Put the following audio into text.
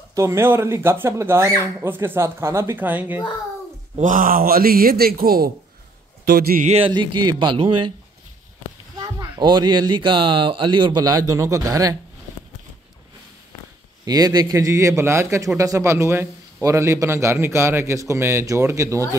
तो मैं और अली गपशप लगा रहे हैं, उसके साथ खाना भी खाएंगे। वाह अली ये देखो, तो जी ये अली की भालू है और ये अली और बलाज दोनों का घर है। ये देखें जी, ये बलाज का छोटा सा भालू है और अली अपना घर निकाल रहा है कि इसको मैं जोड़ के दूं तो।